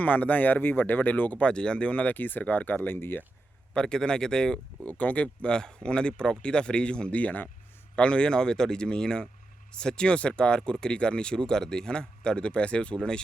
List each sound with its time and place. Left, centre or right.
0.0 s speech: left
1.5 s speech: left
2.1 s speech: left
3.8 s speech: centre
4.9 s speech: left
7.2 s speech: left
7.9 s speech: left